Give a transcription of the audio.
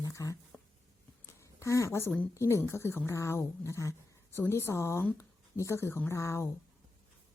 นะคะ ถ้าหากว่าศูนย์ที่ 1 ก็คือของเรานะคะ ศูนย์ที่ 2 นี่ก็คือของเรา